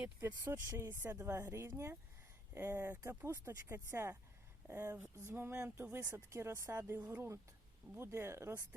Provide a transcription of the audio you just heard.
562 гривня. Капусточка ця з моменту висадки розсади в ґрунт буде рости.